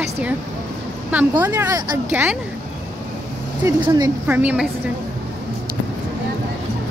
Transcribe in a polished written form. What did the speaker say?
Last year. But I'm going there again to do something for me and my sister.